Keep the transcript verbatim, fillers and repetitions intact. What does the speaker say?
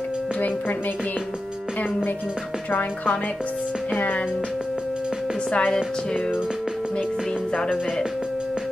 Doing printmaking and making drawing comics, and decided to make zines out of it.